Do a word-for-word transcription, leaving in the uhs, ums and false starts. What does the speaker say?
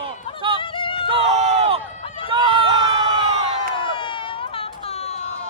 자, 고! 고!